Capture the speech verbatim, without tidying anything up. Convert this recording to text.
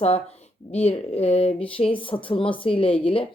Bir e, bir şeyin satılması ile ilgili.